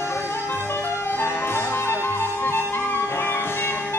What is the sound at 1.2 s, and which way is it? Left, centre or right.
Music, left.